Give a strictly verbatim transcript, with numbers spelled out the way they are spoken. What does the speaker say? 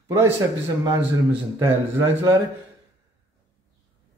Bura isə bizim mənzilimizin, dəyərli izləyiciləri.